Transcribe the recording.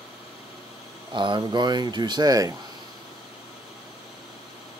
I'm going to say.